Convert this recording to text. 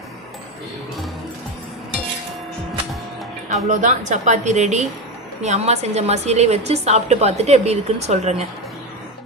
அவ்வளோதான், சப்பாத்தி ரெடி. நீ அம்மா செஞ்ச மசியலே வச்சு சாப்பிட்டு பார்த்துட்டு எப்படி இருக்குன்னு சொல்கிறேங்க.